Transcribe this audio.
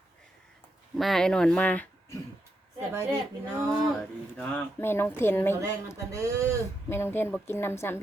มาไอ้นอนมา สบายดีพี่น้อง สวัสดีพี่น้อง แม่น้องเทนไม่ แรงน้ำกันเด้อ แม่น้องเทนบอกกินน้ำซ้ำ